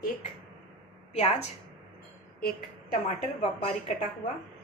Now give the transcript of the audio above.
एक प्याज, एक टमाटर बारीक कटा हुआ।